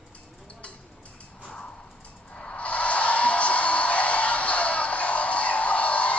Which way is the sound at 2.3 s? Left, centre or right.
Left.